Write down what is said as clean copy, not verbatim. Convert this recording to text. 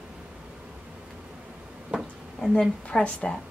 And then press that.